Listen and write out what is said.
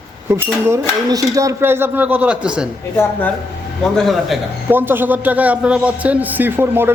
খুব সুন্দর। এই মেশিনটার প্রাইস আপনারা কত রাখতেছেন? এটা আপনার 50,000 টাকা। 50,000 টাকায় আপনারা পাচ্ছেন C4 model.